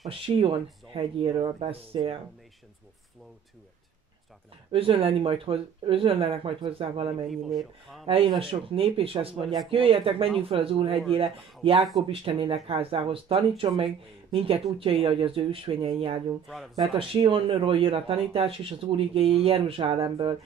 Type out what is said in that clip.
A Sion hegyéről beszél. Özönlenek majd hozzá valamennyi nép. Eljön a sok nép, és ezt mondják: jöjjetek, menjünk fel az Úr hegyére, Jákob Istenének házához, tanítson meg minket útjaira, hogy az ő üsvényein járjunk. Mert a Sionról jön a tanítás, és az Úr igéje Jeruzsálemből.